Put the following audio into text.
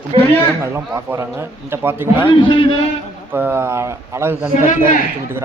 பிடிச்சி அதெல்லாம் பார்க்க வராங்க. இங்கே பார்த்தீங்கன்னா இப்போ அழகு கண்காட்சி வேறு பிடிச்சி வந்துட்டு.